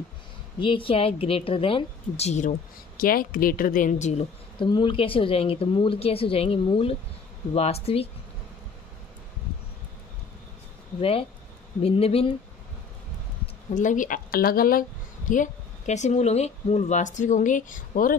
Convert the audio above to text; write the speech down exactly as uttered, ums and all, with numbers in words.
ये क्या है? Greater than zero. क्या है? Greater than zero. तो मूल कैसे हो जाएंगे? तो मूल कैसे हो जाएंगे? मूल वास्तविक व भिन्न भिन्न, मतलब कि अलग अलग, ठीक है। कैसे मूल होंगे? मूल वास्तविक होंगे और।